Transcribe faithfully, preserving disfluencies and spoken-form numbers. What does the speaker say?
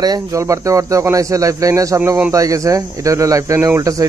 জল বাড়তে বাড়তে ওখানে এসে লাইফ লাইনের সামনে পর্যন্ত আই গেছে। এটা হলো লাইফ লাইনের উল্টা সাইড।